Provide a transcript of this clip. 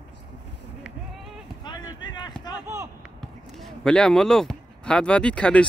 Бля, Малов, подводить кадеш.